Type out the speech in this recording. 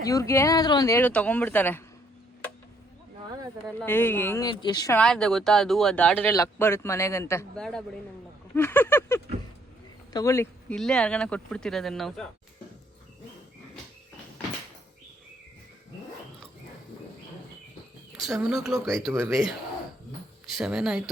ಇವ್ರಿಗೇನಾದ್ರೂ ಒಂದು ಹೇಳು, ತಗೊಂಡ್ಬಿಡ್ತಾರೆ. ಏ, ಹೆಂಗೆ ಎಷ್ಟು ಚೆನ್ನಾಗಿದೆ ಗೊತ್ತಾ ಅದು? ಅದು ಆಡಿದ್ರೆ ಲಕ್ ಬರುತ್ತೆ ಮನೆಗಂತ. ಬೇಡ ಬಿಡಿ, ನಂಗೆ ಲಕ್ಕು. ತಗೊಳ್ಳಿ, ಇಲ್ಲೇ ಯಾರಿಗಾನ ಕೊಟ್ಬಿಡ್ತೀರ ಅದನ್ನ ನಾವು. 7 o'clock ಆಯಿತು ಬೇಬಿ, 7 ಆಯಿತು.